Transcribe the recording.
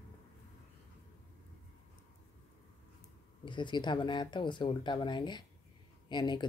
जिसे सीधा बनाया था उसे उल्टा बनाएंगे, यानी कि।